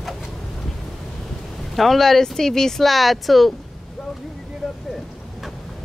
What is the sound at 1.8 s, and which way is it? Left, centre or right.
Speech, centre.